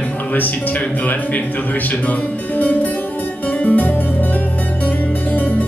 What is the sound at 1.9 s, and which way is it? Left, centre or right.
Music, left.